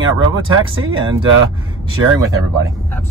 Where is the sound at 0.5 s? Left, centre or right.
Right.